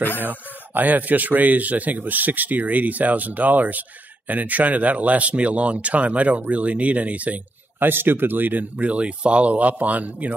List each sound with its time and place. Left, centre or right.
0.2 s a man's voice: right
7.9 s a man's voice: right